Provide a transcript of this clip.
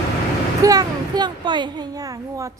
เครื่องปล่อยให้หญ้างัว